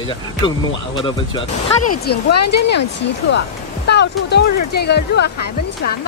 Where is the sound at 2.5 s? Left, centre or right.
Left.